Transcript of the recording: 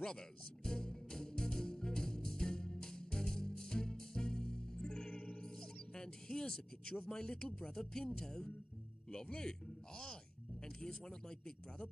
Brothers. And here's a picture of my little brother Pinto. Lovely. Aye. And here's one of my big brother.